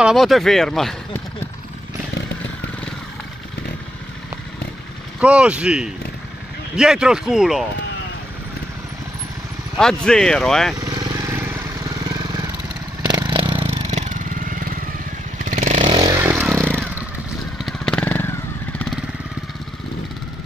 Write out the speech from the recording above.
La moto è ferma. Così. Dietro il culo. A zero, eh.